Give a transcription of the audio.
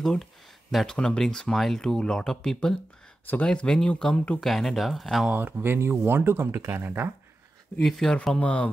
Good. That's gonna bring smile to a lot of people. So guys, when you come to Canada or when you want to come to Canada, if you are from a